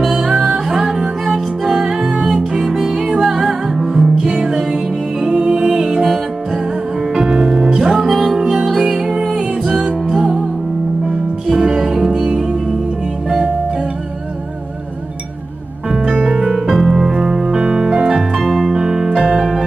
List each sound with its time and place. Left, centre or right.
0.0 s music: centre
5.3 s music: right
7.7 s music: centre
11.1 s music: centre
16.3 s music: centre
18.4 s piano: centre
18.7 s music: centre